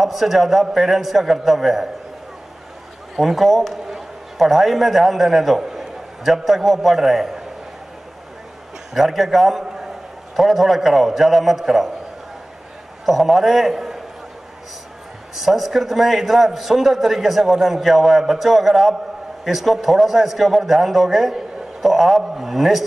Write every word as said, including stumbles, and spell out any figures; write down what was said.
सबसे ज़्यादा पेरेंट्स का कर्तव्य है, उनको पढ़ाई में ध्यान देने दो जब तक वो पढ़ रहे हैं। घर के काम थोड़ा थोड़ा कराओ, ज़्यादा मत कराओ। तो हमारे संस्कृत में इतना सुंदर तरीके से वर्णन किया हुआ है। बच्चों, अगर आप इसको थोड़ा सा इसके ऊपर ध्यान दोगे तो आप निश्चित।